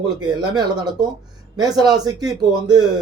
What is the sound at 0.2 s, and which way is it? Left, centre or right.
A man's voice, centre.